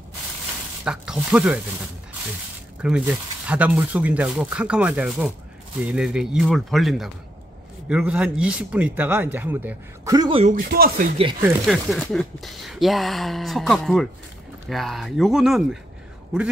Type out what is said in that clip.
딱 덮어줘야 된답니다. 네. 그러면 이제 바닷물 속인 줄 알고 캄캄한 줄 알고 이제 얘네들이 입을 벌린다고. 이러고서 한 20분 있다가 이제 하면 돼요. 그리고 여기 또 왔어, 이게. 야. 석화굴. 야, 요거는 우리도.